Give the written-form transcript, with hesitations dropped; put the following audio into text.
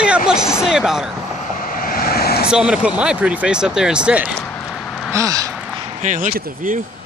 Have much to say about her. So I'm gonna put my pretty face up there instead. Man, look at the view.